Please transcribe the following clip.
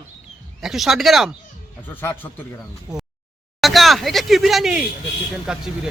160 গ্রাম। 160-70 গ্রাম। কাকা, এটা কি বিরিয়ানি? এটা চিকেন কাচ্চি বিরিয়ানি।